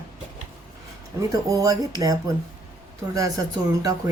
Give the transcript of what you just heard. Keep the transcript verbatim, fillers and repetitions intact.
आणि तो ओवा घेतलाय आपण, थोडासा चोळून टाकूया.